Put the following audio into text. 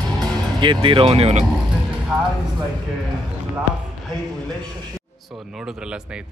ಗೆದ್ದಿರೋನು ಇವನು. The car is like a love-hate relationship. So ನೋಡಿದ್ರಲ್ಲ ಸ್ನೇಹಿತರೆ.